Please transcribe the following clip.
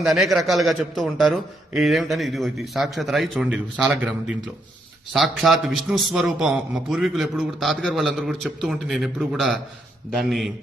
అనేక రకాలుగా చెప్తూ ఉంటారు. ఇదేమిటని ఇది సాక్షాత్ రాయి చూడండి, ఇది సాలగ్రామం. దీంట్లో సాక్షాత్ విష్ణు స్వరూపం. మా పూర్వీకులు ఎప్పుడు కూడా తాతగారు వాళ్ళందరూ కూడా చెప్తూ ఉంటే నేను ఎప్పుడు కూడా దాన్ని.